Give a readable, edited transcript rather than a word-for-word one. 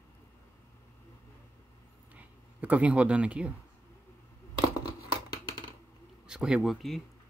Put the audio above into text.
Eu vim rodando aqui, ó. Escorregou aqui.